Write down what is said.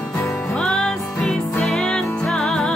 Must be Santa.